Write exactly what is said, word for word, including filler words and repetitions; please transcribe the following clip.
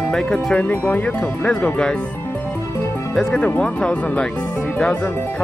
Make a trending on YouTube. Let's go, guys. Let's get a one thousand likes. It doesn't.